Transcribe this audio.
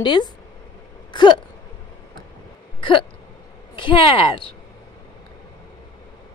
Is K. K. Cat.